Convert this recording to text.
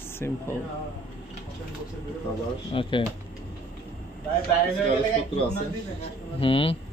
Simple. Cover. ওকে। কাগজপত্র আছে।